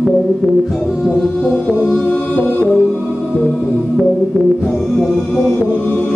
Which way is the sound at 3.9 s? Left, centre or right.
Centre.